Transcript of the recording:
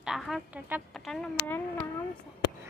टाटा पता हमारा नाम से।